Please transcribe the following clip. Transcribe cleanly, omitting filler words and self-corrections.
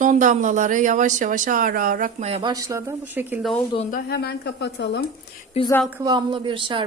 Son damlaları yavaş yavaş ağır ağır akmaya başladı. Bu şekilde olduğunda hemen kapatalım. Güzel kıvamlı bir şerbet.